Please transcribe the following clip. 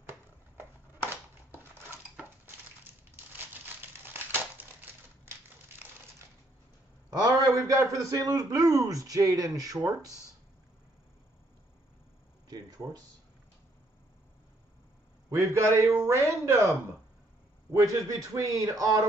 All right, we've got for the St. Louis Blues, Jaden Schwartz. Jaden Schwartz. We've got a random, which is between auto